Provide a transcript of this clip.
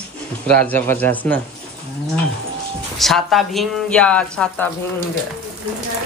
पूरा जबरदस्त ना। छाता भींग गया, छाता भींग गया।